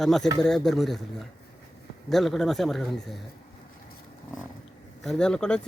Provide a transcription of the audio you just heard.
তার মাছ একবার একবার মরে গেছিল। 1.5 লক্ষ টাকা মাছ আমার কাছে নিছে। তার 1.5 লক্ষ টাকা।